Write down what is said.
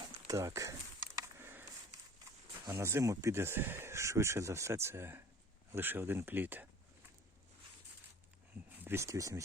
Так. А на зиму піде, швидше за все, це лише один плід. 280.